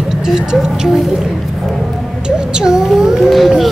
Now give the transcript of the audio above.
Cucu. Cucu.